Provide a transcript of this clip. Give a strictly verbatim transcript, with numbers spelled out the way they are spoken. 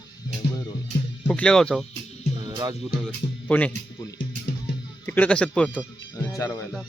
भैरव. कुठल्या गावचा हो? राजगुरुनगर. पुणे. पुणे. तिकडे कशात पळतो? चार व्हायला.